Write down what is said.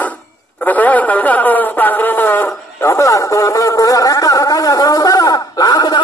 Kemudian kali ini umpan nomor 12 bola rekan-rekannya saudara langsung.